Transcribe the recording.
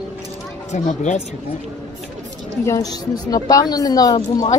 Це на блясі, так? Я ж не знаю, напевно, не на бумазі.